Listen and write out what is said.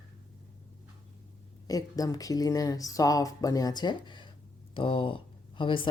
એકદમ ખીલીને સોફ્ટ બન્યા છે. તો હવે.